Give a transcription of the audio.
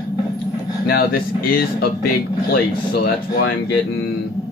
Now, this is a big place, so that's why I'm getting